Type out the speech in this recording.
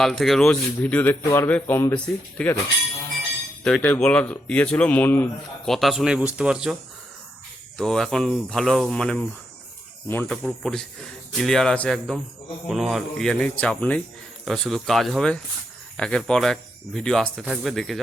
কাল থেকে রোজ ভিডিও দেখতে পারবে কম বেশি, ঠিক আছে? তো এটাই বলার ইয়ে ছিল, মন কথা শুনেই বুঝতে পারছো। তো এখন ভালো, মানে মনটা পুরো ক্লিয়ার আছে একদম, কোনো আর ইয়ে নেই, চাপ নেই। এবার শুধু কাজ হবে, একের পর এক ভিডিও আসতে থাকবে, দেখে যাও।